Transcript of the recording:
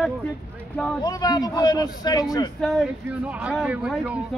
What about the word of Satan? If you're not happy with your